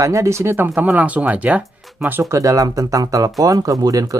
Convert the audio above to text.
Hanya di sini teman-teman langsung aja masuk ke dalam tentang telepon, kemudian ke